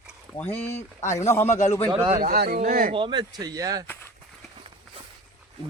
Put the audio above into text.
અહીં આ રહ્યું ને હોમાં ગાલુભાઈ ઘર, આ રહ્યું ને. હોમે જ છે યાર.